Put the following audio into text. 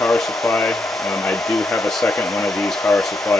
Power supply. I do have a second one of these power supplies.